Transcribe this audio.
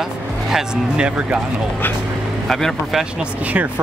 Has never gotten old. I've been a professional skier for